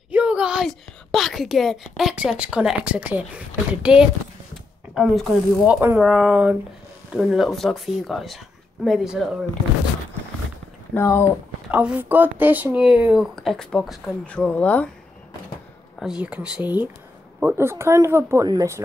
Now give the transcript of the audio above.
Yo guys, back again, XX Connor XX here, and today I'm just going to be walking around doing a little vlog for you guys. Maybe it's a little room tour as well. Now, I've got this new Xbox controller, as you can see, but there's kind of a button missing.